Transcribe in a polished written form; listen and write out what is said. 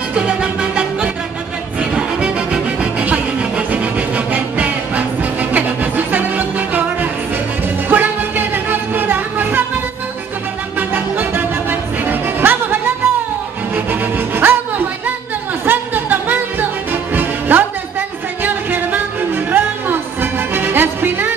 Contra la maldad, contra la adversidad. Ay, mi amorcito, ¿qué es lo que te pasa? ¿Qué es lo que sucede con tu corazón? Juramos que nos juramos amarnos contra la maldad, contra la adversidad. ¡Vamos bailando! ¡Vamos bailando, gozando, tomando! ¿Dónde está el señor Germán Ramos Espinal?